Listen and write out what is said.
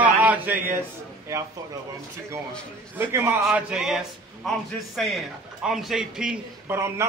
My IJS. Yeah, I fucked up. I'm gonna keep going. Look at my IJS. I'm just saying, I'm JP, but I'm not.